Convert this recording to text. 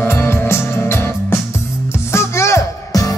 So good.